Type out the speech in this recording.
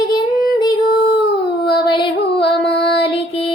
ಎಂದಿಗೂ ಅವಳೆ ಹೂವ ಮಾಲಿಕೆ.